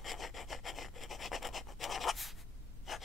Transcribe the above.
(no speech)